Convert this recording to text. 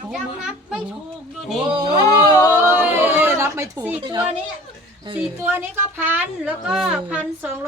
ยังนับไม่ถูกอยู่ โอ้ นี่ ยรับไม่ถูก สี่ตัวนี้ สี่ตัวนี้ก็พันแล้วก็1,200